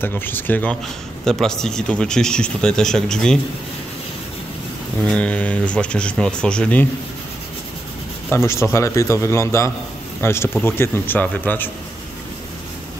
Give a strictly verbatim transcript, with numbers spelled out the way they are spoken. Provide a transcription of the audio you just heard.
Tego wszystkiego. Te plastiki tu wyczyścić, tutaj też jak drzwi. Yy, już właśnie żeśmy otworzyli. Tam już trochę lepiej to wygląda, a jeszcze podłokietnik trzeba wyprać.